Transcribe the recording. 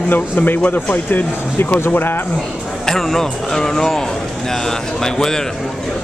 The Mayweather fight did because of what happened? I don't know. I don't know. Mayweather.